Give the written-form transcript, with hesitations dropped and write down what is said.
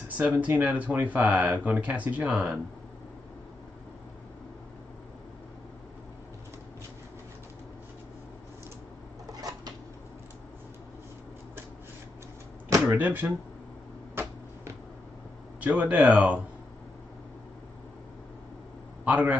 17 out of 25, going to Cassie John. Got a redemption. Jo Adell. Autograph.